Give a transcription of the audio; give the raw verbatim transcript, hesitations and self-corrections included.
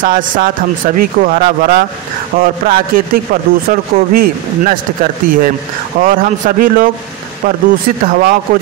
साथ साथ हम सभी को हरा भरा और प्राकृतिक प्रदूषण को भी नष्ट करती है। और हम सभी लोग प्रदूषित हवाओं को।